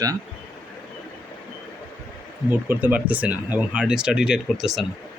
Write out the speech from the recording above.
বুট করতে পারতেছি না এবং হার্ড ডিস্কটা ডিটেক্ট করতেছে না।